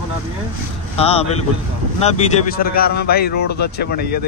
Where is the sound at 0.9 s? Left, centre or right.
Centre.